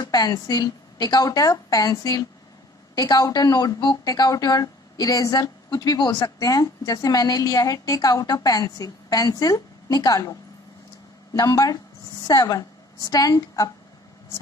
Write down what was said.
Pencil, take out a pencil, take out a notebook, take out your eraser, कुछ भी बोल सकते हैं। जैसे मैंने लिया है take out a pencil, pencil निकालो। Number 7, stand up.